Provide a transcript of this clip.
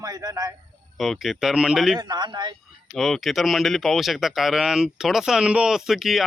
मैदान आहे. ओके, तर मंडळी लहान आहे. ओके, तर मंडळी पाहू शकता, कारण थोडासा अनुभव असतो की.